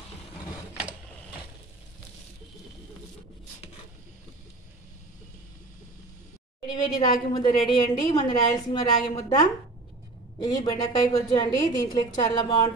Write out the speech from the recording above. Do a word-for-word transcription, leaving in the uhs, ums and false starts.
వేడి వేడి రాగి ముద్ద రెడీ అండి. మన రాయలసీమ రాగి ముద్ద. ఇది బెండకాయ గొజ్జు అండి. దీంట్లోకి చాలా బాగుంటుంది.